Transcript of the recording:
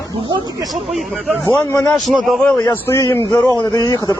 Ну от тільки що поїхав. Так? Вон мене ж надавили, я стою, їм дорогу не даю їхати.